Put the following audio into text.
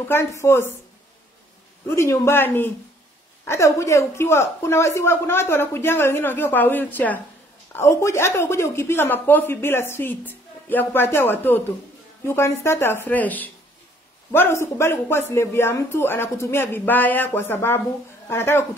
You can't force. Rudi nyumbani. Hata ukuje ukiwa kuna watu wanakujanga wengine wakiwa kwa wheelchair. Hata ukuje ukipiga makofi bila sweet ya kupatia watoto. You can start afresh. Bora usikubali kukuwa slave ya mtu anakutumia vibaya kwa sababu anataka.